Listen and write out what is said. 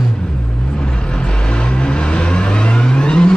(no speech)